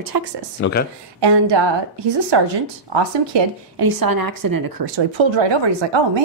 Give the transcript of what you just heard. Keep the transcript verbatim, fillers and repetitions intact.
Texas. Okay. And uh, he's a sergeant, awesome kid, and he saw an accident occur. So he pulled right over and he's like, oh man.